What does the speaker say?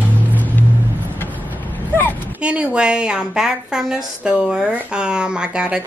Anyway, I'm back from the store. I got a